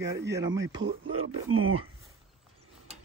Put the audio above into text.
Got it yet. I may pull it a little bit more.